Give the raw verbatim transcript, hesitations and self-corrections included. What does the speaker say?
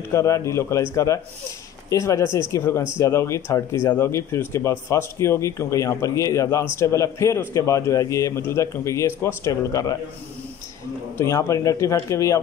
कर रहा है, डीलोकलाइज कर रहा है। इस वजह से इसकी फ्रिक्वेंसी ज़्यादा होगी, थर्ड की ज़्यादा होगी, फिर उसके बाद फर्स्ट की होगी क्योंकि यहाँ पर ये ज़्यादा अनस्टेबल है, फिर उसके बाद जो है ये मौजूद है क्योंकि ये इसको स्टेबल कर रहा है। तो यहाँ पर इंडक्टिव इफेक्ट के भी आप।